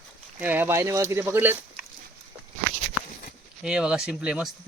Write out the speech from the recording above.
हे या बाईने बघा किती पकडलेत. हे बघा, सिंपले मस्त.